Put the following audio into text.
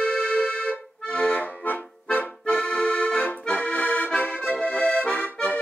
(no speech)